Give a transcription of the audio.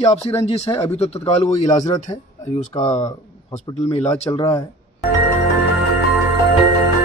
आपसी रंजिश है, अभी तो तत्काल वो इलाजरत है, अभी उसका हॉस्पिटल में इलाज चल रहा है।